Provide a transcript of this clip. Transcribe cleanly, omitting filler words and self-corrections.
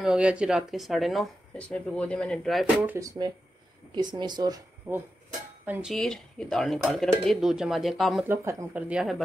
हो गया जी रात के 9:30। इसमें भिगो दिया मैंने ड्राई फ्रूट्स, इसमें किशमिश और वो अंजीर, ये दाल निकाल के रख दी, दूध जमा दिया, काम मतलब ख़त्म कर दिया है।